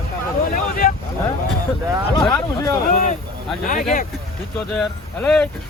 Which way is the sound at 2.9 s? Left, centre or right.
Left.